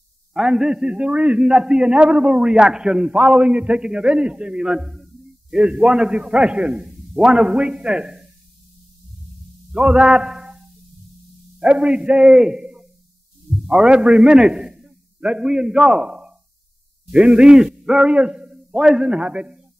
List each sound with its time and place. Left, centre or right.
0.3 s a man's voice: centre
3.2 s a man's voice: right
6.7 s a sound: centre
7.2 s a man's voice: centre
9.8 s a man's voice: centre
11.6 s a man's voice: right